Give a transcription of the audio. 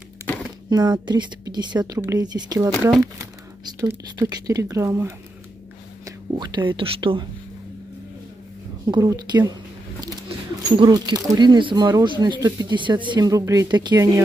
На 350 рублей здесь килограмм, 100, 104 грамма. Ух ты, а это что? Грудки. Грудки куриные замороженные, 157 рублей. Такие они.